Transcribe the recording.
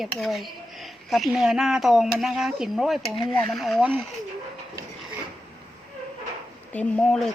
รียบร้อย กับเนื้อหน้าทองมันนะคะกลิ่นร้อยผงหัวมันอ่อน เต็มหม้อเลย